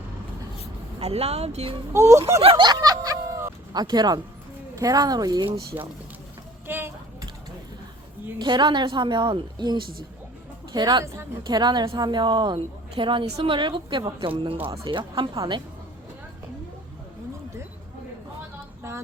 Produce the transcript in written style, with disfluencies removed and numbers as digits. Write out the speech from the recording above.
I love you. 아, 계란. 계란으로 이행시요. 게. 계란을 사면 이행시지. 계란을 사면 계란이 27개밖에 없는 거 아세요? 한 판에? 아닌데?